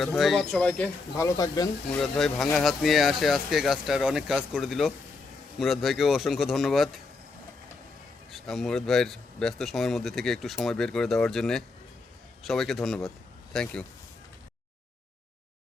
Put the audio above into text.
ধন্যবাদ সবাইকে, ভালো থাকবেন। মুরাদ ভাই ভাঙা হাত নিয়ে আসে আজকে গাছটার অনেক কাজ করে দিল। মুরাদ ভাইকেও অসংখ্য ধন্যবাদ মুরাদ ভাইয়ের ব্যস্ত সময়ের মধ্যে থেকে একটু সময় বের করে দেওয়ার জন্যে। সবাইকে ধন্যবাদ, thank you.